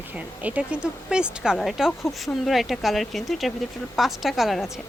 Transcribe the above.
দেখেন, এটা কিন্তু পেস্ট কালার, এটাও খুব সুন্দর একটা কালার কিন্তু। এটার ভিতরে টোটাল 5টা কালার আছে।